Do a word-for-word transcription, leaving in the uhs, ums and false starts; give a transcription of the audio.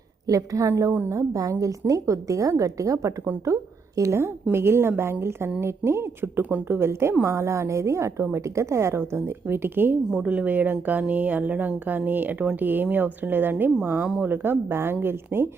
Left హ్యాండ్లో ఉన్న బ్యాంగిల్స్ని కొద్దిగా గట్టిగా పట్టుకుంటూ ఇలా మిగిలిన బ్యాంగిల్స్ అన్నిటినీ చుట్టుకుంటూ వెళ్తే మాల అనేది ఆటోమేటిక్గా తయారవుతుంది. వీటికి ముడులు వేయడం కానీ అల్లడం కానీ అటువంటి ఏమీ అవసరం లేదండి. మామూలుగా బ్యాంగిల్స్ని.